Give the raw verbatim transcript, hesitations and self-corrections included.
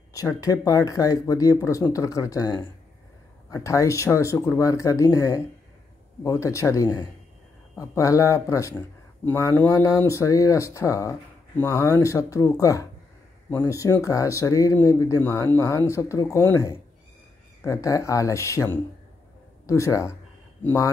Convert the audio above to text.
छठे पाठ का एक पदीय प्रश्नोत्तर करते हैं। अट्ठाईस छः शुक्रवार का दिन है, बहुत अच्छा दिन है। अब पहला प्रश्न, मानवानाम शरीरस्थ महान शत्रु कः? मनुष्यों का शरीर में विद्यमान महान शत्रु कौन है? कहता है आलस्यम। दूसरा, मान।